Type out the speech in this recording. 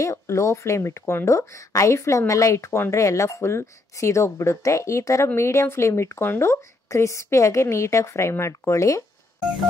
Low flame ಇಟ್ಕೊಂಡು, high ಫ್ಲೇಮೆಲ್ಲ ಇಟ್ಕೊಂಡ್ರೆ ಎಲ್ಲ ಫುಲ್ ಸೀದೋಗ್ಬಿಡುತ್ತೆ. ಈ ಥರ ಮೀಡಿಯಮ್ ಫ್ಲೇಮ್ ಇಟ್ಕೊಂಡು ಕ್ರಿಸ್ಪಿಯಾಗಿ ನೀಟಾಗಿ ಫ್ರೈ ಮಾಡ್ಕೊಳ್ಳಿ.